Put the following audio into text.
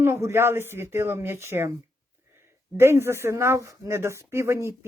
Гуляли світилом м'ячем. День засинав в недоспіваній.